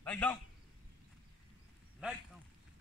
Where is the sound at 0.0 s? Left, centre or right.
Centre.